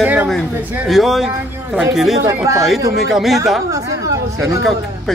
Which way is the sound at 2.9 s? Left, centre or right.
Centre.